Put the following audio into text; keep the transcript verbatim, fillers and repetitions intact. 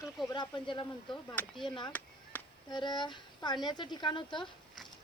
Cobra आपण ज्याला म्हणतो, भारतीय नाग. तर अ, पाण्याचं ठिकाण होतं.